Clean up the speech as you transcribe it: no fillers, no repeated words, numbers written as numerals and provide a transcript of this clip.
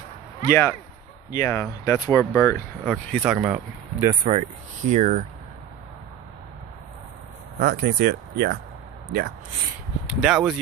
Yeah, that's where Bert, okay, he's talking about this right here. Oh, can you see it? Yeah. That was